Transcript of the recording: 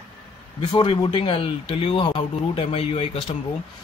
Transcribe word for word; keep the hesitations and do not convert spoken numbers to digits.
Before rebooting, I'll tell you how, how to root M I U I custom ROM.